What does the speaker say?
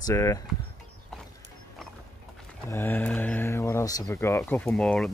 Here. What else have I got? A couple more at